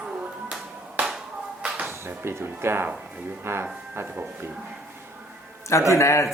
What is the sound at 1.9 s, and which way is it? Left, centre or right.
Speech, right.